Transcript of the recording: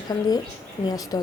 এখান দিয়ে নিয়ে আসতে হবে।